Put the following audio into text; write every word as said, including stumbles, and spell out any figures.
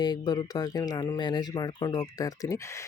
ಹೇಗೆ ಬರುತ್ತೋ ಹಾಗೆ ನಾನು ಮ್ಯಾನೇಜ್ ಮಾಡ್ಕೊಂಡು ಹೋಗ್ತಾ ಇರ್ತೀನಿ.